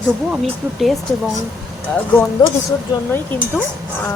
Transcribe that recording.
তবুও আমি একটু টেস্ট এবং গন্ধ দুটোর জন্যই কিন্তু।